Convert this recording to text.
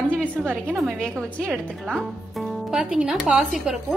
5 whistle வரைக்கும் நம்ம வேக வச்சு எடுத்துக்கலாம். பாத்தீங்கன்னா பாசிப்பருப்பும்